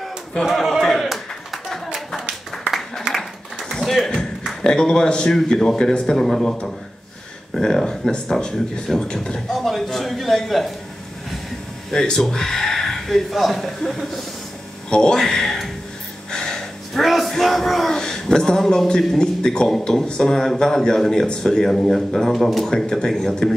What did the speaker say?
40 år till. En gång var jag 20, då orkade jag spela de här låtarna. Nu är jag nästan 20 så jag orkar inte längre. Ja, man är inte 20 längre. Det är så. Fy fan. Ja. Spela snabbare! Nästa handlar om typ 90-konton, sådana här välgörenhetsföreningar där det handlar om att skänka pengar till.